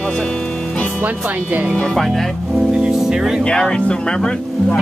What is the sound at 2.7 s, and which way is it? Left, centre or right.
Music, centre.